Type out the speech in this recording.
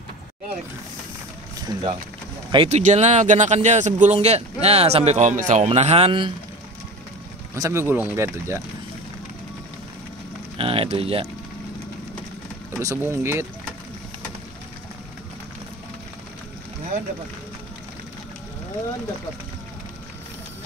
Undang. Kayak itu aja lah, ganakan aja segulung aja. Nah, sambil kau menahan. Sambil gulung kayak itu aja. Nah, itu aja. Terus sebunggit. Jangan dapat. Jangan dapat.